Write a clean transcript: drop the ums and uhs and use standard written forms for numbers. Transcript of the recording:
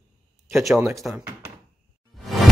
Catch y'all next time.